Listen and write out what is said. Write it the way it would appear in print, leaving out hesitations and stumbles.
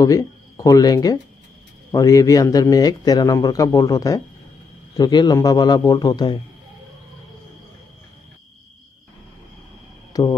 भी खोल लेंगे। और ये भी अंदर में एक 13 नंबर का बोल्ट होता है, जो कि लंबा वाला बोल्ट होता है। तो।